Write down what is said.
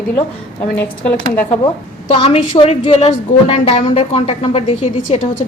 দিল। তো আমি নেক্সট কালেকশন দেখাবো। তো আমি শরীফ jewellers gold and ডায়মন্ডের কন্ট্যাক্ট নাম্বার দেখিয়ে দিচ্ছি। এটা হচ্ছে।